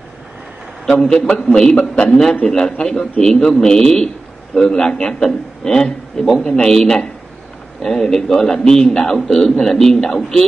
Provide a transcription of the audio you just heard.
Trong cái bất mỹ bất tịnh á, thì là thấy có thiện có mỹ, thường là ngã tịnh. Thì bốn cái này nè được gọi là điên đảo tưởng hay là điên đảo kiến.